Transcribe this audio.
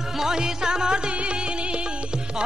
Mahishamardini.